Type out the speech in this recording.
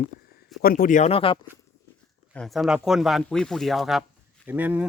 คนผู้เดียวเนาะครับ สำหรับคนหว่านปุ๋ยผู้เดียวครับเห็นแม่น